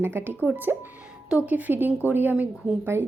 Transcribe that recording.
কান্নাকাটি করছে, তো ওকে ফিডিং করিয়ে আমি ঘুম পাই।